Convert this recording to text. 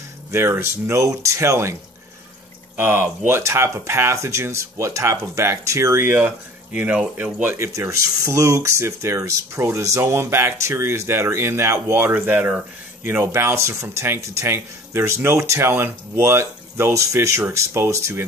There is no telling what type of pathogens, what type of bacteria, you know, what if there's flukes, if there's protozoan bacteria that are in that water that are, you know, bouncing from tank to tank. There's no telling what those fish are exposed to.